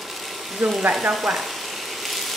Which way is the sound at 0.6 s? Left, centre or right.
Centre.